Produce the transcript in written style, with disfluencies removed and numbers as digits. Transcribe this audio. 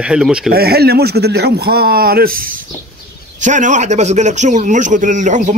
هيحل مشكلة. هيحل مشكلة اللحوم خالص. سنة واحدة بس قال لك شغل مشكلة اللحوم في.